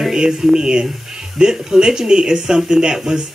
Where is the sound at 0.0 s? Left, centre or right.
Centre.